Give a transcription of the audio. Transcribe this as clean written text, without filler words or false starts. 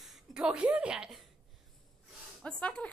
Go get it. It's not gonna.